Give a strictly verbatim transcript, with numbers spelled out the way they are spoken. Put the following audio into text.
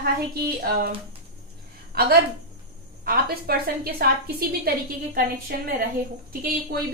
है कि अगर आप इस पर्सन के साथ किसी भी तरीके के कनेक्शन में रहे हो, ठीक है, ये कोई भी।